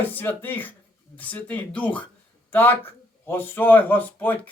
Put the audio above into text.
Святий Дух. Так Господь.